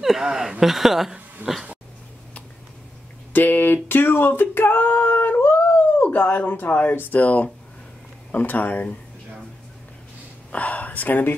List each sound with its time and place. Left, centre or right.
0.0 s speech: centre
1.4 s a sound: right
3.3 s singing: left
10.5 s singing: left